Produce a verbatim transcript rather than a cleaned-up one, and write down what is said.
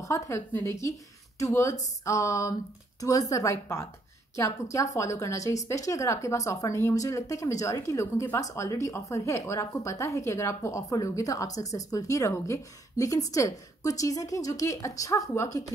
बहुत हेल्प मिलेगी towards towards the right path कि आपको क्या फॉलो करना चाहिए, स्पेशली अगर आपके पास ऑफर नहीं है। मुझे लगता है कि मेजॉरिटी लोगों के पास ऑलरेडी ऑफर है और आपको पता है कि अगर आप वो ऑफर लोगे तो आप सक्सेसफुल ही रहोगे, लेकिन स्टिल कुछ चीज़ें थी जो कि अच्छा हुआ कि।